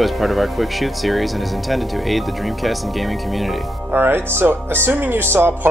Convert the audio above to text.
Is part of our Quick Shoot series and is intended to aid the Dreamcast and gaming community. Alright, so assuming you saw part